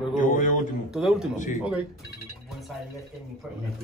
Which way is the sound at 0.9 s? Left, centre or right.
Centre.